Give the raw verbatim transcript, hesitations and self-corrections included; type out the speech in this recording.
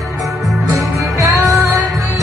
यह प्यार।